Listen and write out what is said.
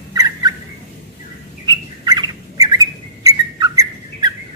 (no speech)